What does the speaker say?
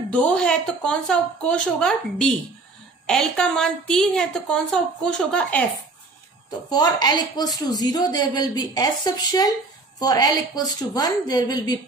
2 है तो कौन सा उपकोष होगा? डी। एल का मान 3 है तो कौन सा उपकोष होगा? एफ। तो for L equals to 0 there will be S subshell, for L equals to 1 there will be